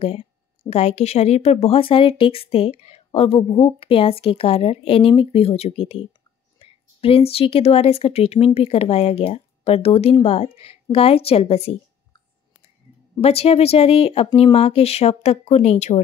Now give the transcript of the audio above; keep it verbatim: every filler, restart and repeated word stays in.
गए। गाय के शरीर पर बहुत सारे टिक्स थे और वो भूख प्यास के कारण एनीमिक भी हो चुकी थी। प्रिंस जी के द्वारा इसका ट्रीटमेंट भी करवाया गया, पर दो दिन बाद गाय चल बसी। बछिया बेचारी अपनी माँ के शव तक को नहीं छोड़।